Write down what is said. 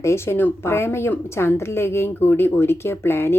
നടേശനും പ്രേമയും ചന്ദ്രലേഖയും കൂടി ഒരുക്കിയ പ്ലാന്.